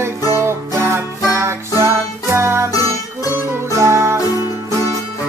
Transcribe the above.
Εγώ κάποια ξανθιά μικρούλα.